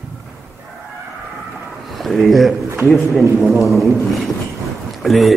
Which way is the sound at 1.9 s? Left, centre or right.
Centre.